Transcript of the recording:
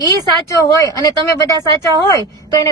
ઈ સાચો હોય અને તમે બધા સાચા હોય તો એને.